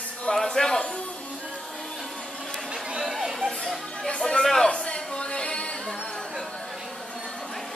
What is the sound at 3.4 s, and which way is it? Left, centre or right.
Music, centre.